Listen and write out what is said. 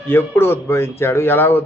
ఎప్పుడు ఉద్భవించాడు, ఎలా?